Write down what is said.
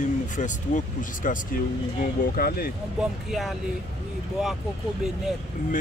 Ou fè stroke pou jiskaske ou gen yon bò w kale. Yon bò m ki ale, wi, bò a kokobe nèt.